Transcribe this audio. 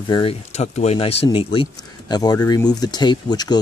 Very tucked away nice and neatly. I've already removed the tape which goes